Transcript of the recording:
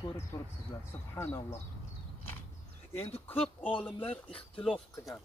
Ko'rib turibsizlar, subhanalloh. Endi ko'p olimlar ixtilof qilgan.